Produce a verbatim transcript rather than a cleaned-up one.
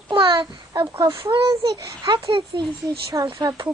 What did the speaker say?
Mal, am Kopf oder sie hatte sie sich schon verpuppt.